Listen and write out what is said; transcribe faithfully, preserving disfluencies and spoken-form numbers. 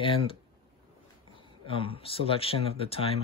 And um, selection of the time.